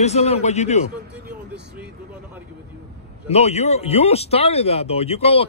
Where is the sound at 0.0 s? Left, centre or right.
Left.